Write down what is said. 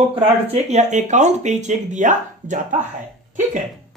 Crossed cheque या account पे check दिया जाता है, ठीक है।